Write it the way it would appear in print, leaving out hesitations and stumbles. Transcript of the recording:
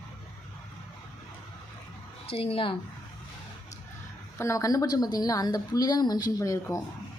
சரிங்களா? இப்போ நம்ம கண்டுபிடிச்சோம் பார்த்தீங்களா, அந்த புள்ளி தாங்க மென்ஷன் பண்ணியிருக்கோம்.